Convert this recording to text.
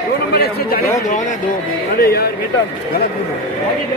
दो नंबर 140। दो दो। अरे यार बेटा। गलत।